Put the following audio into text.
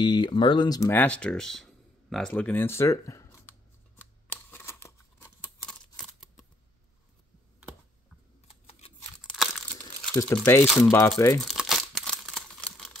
The Merlin's Masters. Nice looking insert. Just a base Mbappe.